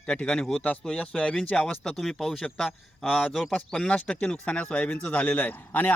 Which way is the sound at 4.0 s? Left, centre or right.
Left.